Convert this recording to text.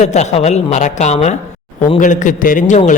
இந்த தகவல் மறக்காமல் உங்களுக்கு தெரிஞ்சவங்களுக்கு.